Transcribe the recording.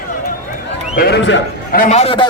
ஒரு நிமிஷம். ஆனா மாடு.